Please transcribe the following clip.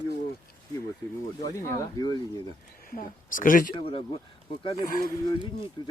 Його цим, Біла лінія, да? Біла лінія, да. Да. Скажіть, Це вона, бо поки не було білої лінії, тут.